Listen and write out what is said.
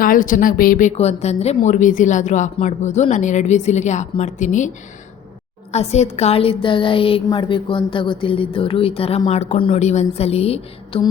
ಕಾಳು ಚೆನ್ನಾಗಿ ಬೇಯಬೇಕು ಅಂತಂದರೆ 3 ವಿಸಿಲಾದರೂ ಆಫ್ ಮಾಡ್ಬೋದು. ನಾನು 2 ವಿಸಿಲಿಗೆ ಆಫ್ ಮಾಡ್ತೀನಿ. ಹಸೇದು ಕಾಳಿದ್ದಾಗ ಹೇಗೆ ಮಾಡಬೇಕು ಅಂತ ಗೊತ್ತಿಲ್ಲದಿದ್ದವರು ಈ ಥರ ಮಾಡ್ಕೊಂಡು ನೋಡಿ ಒಂದ್ಸಲಿ. ತುಂಬ.